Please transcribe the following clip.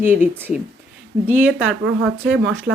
দিয়ে দিচ্ছি। দিয়ে তারপর হচ্ছে মশলা।